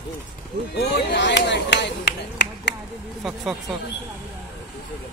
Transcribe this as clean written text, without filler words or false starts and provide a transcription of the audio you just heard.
Fuck fuck fuck.